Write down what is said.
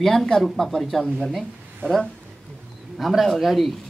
अभियानका रूपमा परिचालन गर्ने र हाम्रा अगाडि।